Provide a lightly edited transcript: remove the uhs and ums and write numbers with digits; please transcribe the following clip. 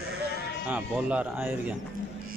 Ha, bolalarni ayirgan.